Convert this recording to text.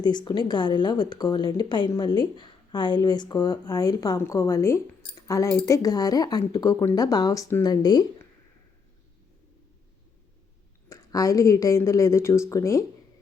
తీసుకుని గారెలా ఒత్తుకోవాలండి. పైన మళ్ళీ ఆయిల్ పాముకోవాలి. అలా అయితే గారె అంటుకోకుండా బాగా వస్తుందండి. ఆయిల్ హీట్ అయిందో లేదో చూసుకుని.